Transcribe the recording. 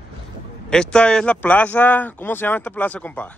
Esta es la plaza. ¿Cómo se llama esta plaza, compa?